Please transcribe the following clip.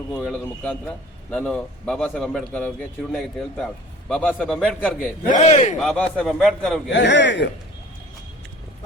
ಹೇಳೋದ್ರ ಮುಖಾಂತರ ನಾನು ಬಾಬಾ ಸಾಹೇಬ್ ಅಂಬೇಡ್ಕರ್ ಅವ್ರಿಗೆ ಚಿರಋಣಿಯಾಗಿ ಹೇಳ್ತಾ, ಬಾಬಾ ಸಾಹೇಬ್ ಅಂಬೇಡ್ಕರ್ಗೆ, ಬಾಬಾ ಸಾಹೇಬ್ ಅಂಬೇಡ್ಕರ್ ಅವ್ರಿಗೆ.